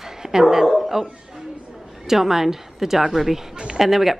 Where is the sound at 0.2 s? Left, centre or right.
Centre.